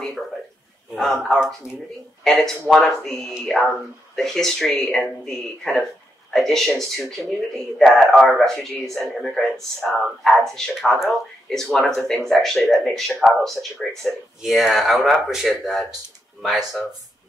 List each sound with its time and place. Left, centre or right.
0.9 s speech: centre